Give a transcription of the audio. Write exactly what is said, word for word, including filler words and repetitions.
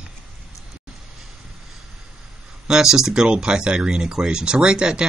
That's just the good old Pythagorean equation. So write that down.